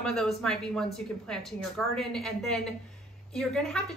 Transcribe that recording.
Some of those might be ones you can plant in your garden. And then you're gonna have to